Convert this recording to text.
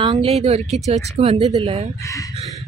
நாங்களே இது வரைக்கும் சர்ச்சுக்கு வந்ததில்லை.